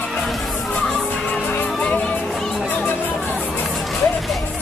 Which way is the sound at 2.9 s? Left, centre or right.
Left.